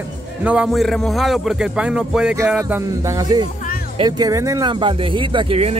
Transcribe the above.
No va muy remojado porque el pan no puede quedar tan así. El que venden las bandejitas que vienen.